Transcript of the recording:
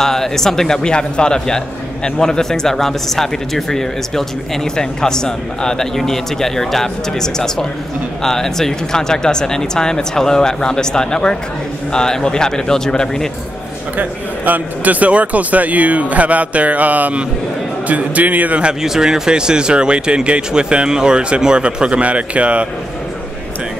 Is something that we haven't thought of yet. And one of the things that Rhombus is happy to do for you is build you anything custom that you need to get your dApp to be successful. And so you can contact us at any time. It's hello@rhombus.network, and we'll be happy to build you whatever you need. Okay. Does the oracles that you have out there, do any of them have user interfaces or a way to engage with them, or is it more of a programmatic thing?